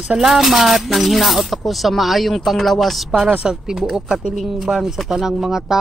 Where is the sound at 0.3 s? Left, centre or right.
Centre.